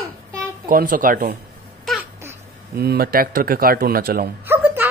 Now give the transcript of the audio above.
कौन सा कार्टून? मैं ट्रैक्टर के कार्टून ना चलाऊं।